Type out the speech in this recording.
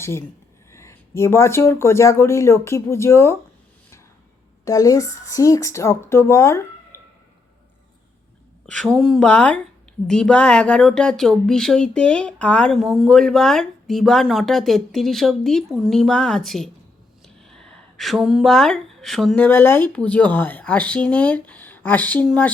এবছর কোজাগরী লক্ষ্মী পুজো তাহলে 6 অক্টোবর সোমবার দিবা 11টা 24 হইতে আর মঙ্গলবার দিবা 9টা 33 অবধি পূর্ণিমা আছে। সোমবার সন্ধেবেলায় পুজো হয়। আশ্বিন মাস।